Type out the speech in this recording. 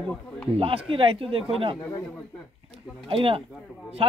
ꯂꯥꯁꯀꯤ ꯔꯥꯏꯠꯇꯨꯗ ꯑꯩꯅ।